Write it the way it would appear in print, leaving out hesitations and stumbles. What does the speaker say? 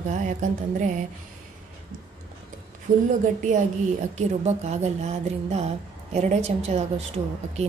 ಯಾಕಂತಂದರೆ ಫುಲ್ಲು ಗಟ್ಟಿಯಾಗಿ ಅಕ್ಕಿ ರುಬ್ಬಕ್ಕಾಗಲ್ಲ, ಆದ್ದರಿಂದ 2 ಚಮಚದಾಗಷ್ಟು ಅಕ್ಕಿ.